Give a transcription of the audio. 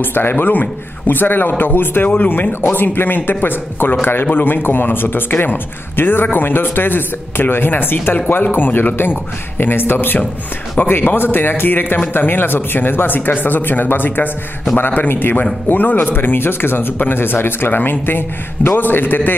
Ajustar el volumen, usar el autoajuste de volumen o simplemente pues colocar el volumen como nosotros queremos. Yo les recomiendo a ustedes que lo dejen así tal cual como yo lo tengo en esta opción. Ok, vamos a tener aquí directamente también las opciones básicas. Estas opciones básicas nos van a permitir, bueno, uno, los permisos que son súper necesarios claramente. Dos, el TTS.